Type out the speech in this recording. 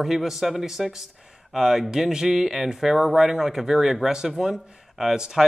He was 76th. Ginji and Farah riding like a very aggressive one. It's tied.